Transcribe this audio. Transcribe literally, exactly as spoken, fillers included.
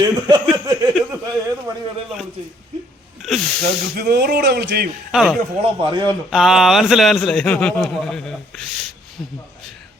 ഏത് ഏത് പണി വേണേലും നമ്മൾ ചെയ്യും. കൃത്യതയോടുകൂടി നമ്മൾ ചെയ്യും. ഫോളോ അപ്പ് അറിയാമല്ലോ. ആ, മനസ്സിലായി മനസ്സിലായി.